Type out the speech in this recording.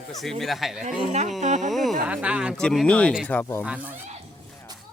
ก็ซื้อไม่ได้เลย จิมมี่ครับผม อ่านหน่อย